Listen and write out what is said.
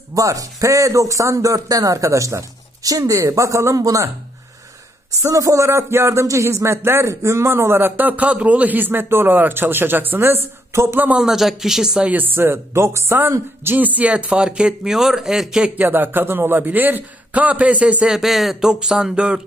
Var. P94'ten arkadaşlar. Şimdi bakalım buna. Sınıf olarak yardımcı hizmetler, ünvan olarak da kadrolu hizmetli olarak çalışacaksınız. Toplam alınacak kişi sayısı 90, cinsiyet fark etmiyor, erkek ya da kadın olabilir. KPSS B94.